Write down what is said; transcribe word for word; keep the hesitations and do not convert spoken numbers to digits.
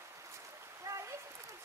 Ja, jeśli.